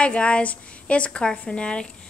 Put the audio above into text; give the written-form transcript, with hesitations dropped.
Hi guys, it's Car Fanatic.